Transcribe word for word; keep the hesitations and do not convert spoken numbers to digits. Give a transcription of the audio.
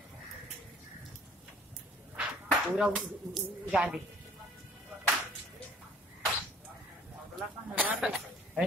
पूरा उजाड़ दी।